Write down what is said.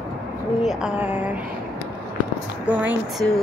We are going to